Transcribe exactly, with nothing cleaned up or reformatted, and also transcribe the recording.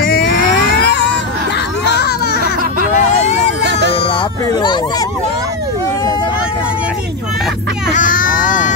¡Qué rápido! Ah.